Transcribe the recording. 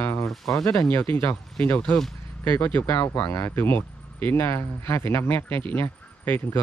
Có rất là nhiều tinh dầu thơm. Cây có chiều cao khoảng từ 1 đến 2,5 mét nha anh chị nhé. Cây thường thường.